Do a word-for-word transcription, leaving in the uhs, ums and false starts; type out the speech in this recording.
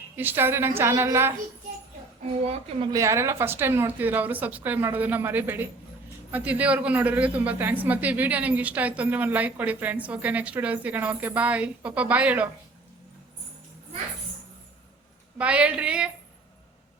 ಇಷ್ಟ ಆದರೆ ನನ್ನ ಚಾನಲ್ನ, ಓಕೆ ಮಗಳು, ಯಾರೆಲ್ಲ ಫಸ್ಟ್ ಟೈಮ್ ನೋಡ್ತಿದ್ರು ಅವರು ಸಬ್ಸ್ಕ್ರೈಬ್ ಮಾಡೋದನ್ನ ಮರಿಬೇಡಿ. ಮತ್ತು ಇಲ್ಲಿವರೆಗೂ ನೋಡೋರಿಗೆ ತುಂಬ thanks. ಮತ್ತು ಈ ವಿಡಿಯೋ ನಿಮ್ಗೆ ಇಷ್ಟ ಆಯಿತು ಅಂದರೆ ಒಂದು ಲೈಕ್ ಕೊಡಿ friends. Okay, next video ಸಿಗೋಣ. ಓಕೆ, ಬಾಯ್. ಪಪ್ಪ, ಬಾಯ್ ಹೇಳು. ಬಾಯ್ ಹೇಳ್ರಿ.